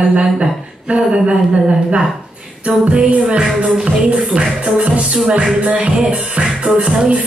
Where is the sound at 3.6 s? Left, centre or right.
Right.